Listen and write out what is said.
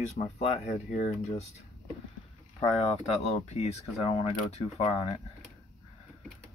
Use my flathead here and just pry off that little piece because I don't want to go too far on it.